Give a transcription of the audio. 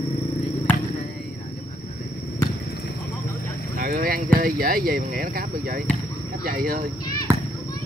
Trời ơi, ăn chơi dễ gì mà nghĩa nó cáp được vậy, cáp dày thôi.